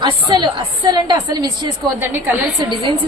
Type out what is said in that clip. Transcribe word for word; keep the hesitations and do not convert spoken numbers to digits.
అస్సలు అస్సలు అంటే అస్సలు మిస్ చేసుకోవద్దండి. Colours, designs.